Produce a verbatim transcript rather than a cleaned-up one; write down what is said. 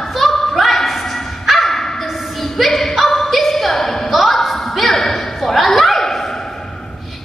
For Christ and the secret of discovering God's will for our life.